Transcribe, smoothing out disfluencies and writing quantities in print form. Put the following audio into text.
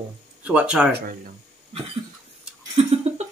So what, char? Char lang.